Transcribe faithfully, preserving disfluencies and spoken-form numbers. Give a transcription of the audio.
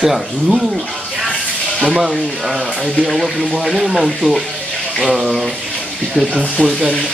Ya, dulu memang uh, idea awal penubuhannya memang untuk uh, kita kumpulkan.